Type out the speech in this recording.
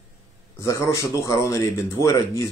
За хороший дух Арона Ребин, двое родни.